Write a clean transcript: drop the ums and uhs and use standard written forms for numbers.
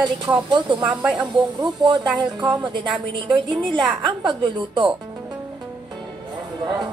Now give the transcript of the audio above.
Couple, tumambay ang buong grupo dahil common denominator din nila ang pagluluto.